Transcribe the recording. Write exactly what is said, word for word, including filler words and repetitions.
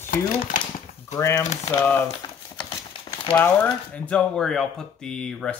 Two grams of flour, and don't worry, I'll put the recipe.